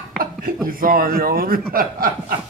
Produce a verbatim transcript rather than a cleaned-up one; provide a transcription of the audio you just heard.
You saw him, yo.